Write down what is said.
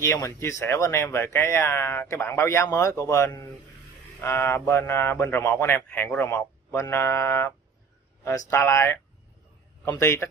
Video mình chia sẻ với anh em về cái bảng báo giá mới của bên R1 anh em, hàng của R1 bên Starlight, công ty trách.